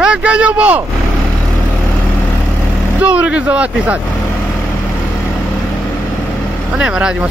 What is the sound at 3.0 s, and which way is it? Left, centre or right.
Speech, centre.